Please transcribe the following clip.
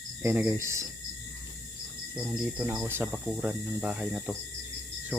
Ayan na guys. So nandito na ako sa bakuran ng bahay na to. So